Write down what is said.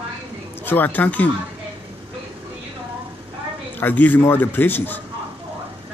So I thank him. I give him all the praises.